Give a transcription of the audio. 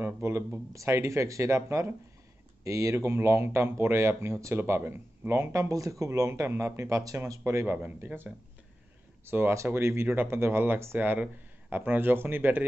বলে side effect, সেটা আপনার এই এরকম লং টার্ম পরে আপনি হচ্ছিল পাবেন। লং টার্ম বলতে খুব লং টার্ম না, আপনি 5-6 মাস পরেই পাবেন, ঠিক আছে? সো আশা করি এই ভিডিওটা আপনাদের ভালো লাগছে। আর আপনারা যখনই ব্যাটারি